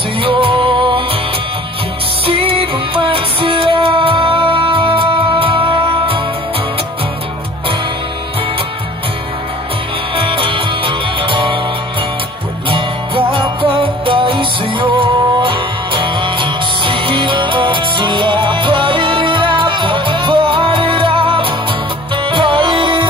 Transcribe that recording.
Sa'yo, sino man sila. Walang papantay sa'yo, sino man sila. Parirap, parirap, parirap.